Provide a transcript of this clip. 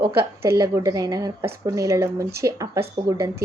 ఒక తెల్ల గుడ్డనైనా పసుపు నీళ్ళలో ముంచి ఆ పసుపు గుడ్డను.